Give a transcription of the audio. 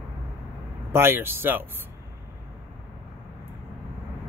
By yourself.